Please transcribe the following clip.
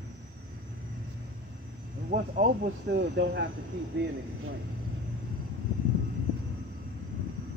And what's overstood don't have to keep being explained.